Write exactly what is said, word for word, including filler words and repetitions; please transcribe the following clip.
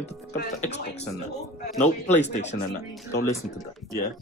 Got the Xbox and that. No PlayStation and that. Don't listen to that. Yeah.